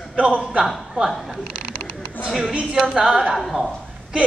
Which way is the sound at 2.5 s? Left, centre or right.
Centre.